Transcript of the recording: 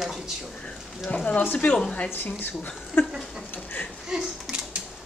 要去求的。老师比我们还清楚。